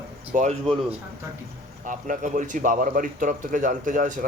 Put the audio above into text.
বয়স বলুন। 30। আপনাকে বলছি বাবার বাড়ির তরফ থেকে জানতে যায় সেখান।